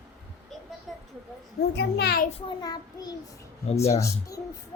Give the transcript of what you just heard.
એ મને નથી ખબર. હું તમને આઈફોન આપીશ. અલ્યા. 16.